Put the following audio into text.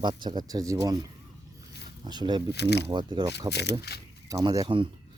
বাচ্চা কাচ্চার জীবন আসলে বিপন্ন হওয়ার থেকে রক্ষা পাবে। তো আমাদের এখন।